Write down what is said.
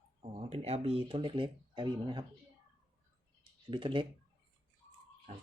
อ๋อ เป็น LB ต้นเล็กๆ LB เหมือนกันครับ LB ต้นเล็ก